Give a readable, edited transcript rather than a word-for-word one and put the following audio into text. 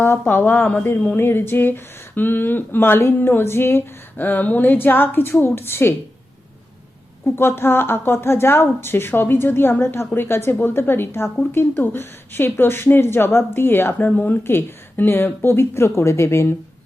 পাওয়া, আমাদের মনের যে মালিন্য, যে মনে যা কিছু উঠছে, কুকথা আকথা যা উঠছে, সবই যদি আমরা ঠাকুরের কাছে বলতে পারি, ঠাকুর কিন্তু সেই প্রশ্নের জবাব দিয়ে আপনার মনকে পবিত্র করে দেবেন।